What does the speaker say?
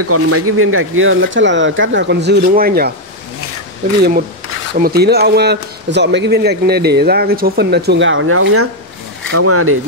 Còn mấy cái viên gạch kia là chắc là cắt là còn dư đúng không anh nhỉ? Thế thì một tí nữa ông dọn mấy cái viên gạch này để ra cái chỗ phần chuồng gà của nhà ông nhá. Ông để.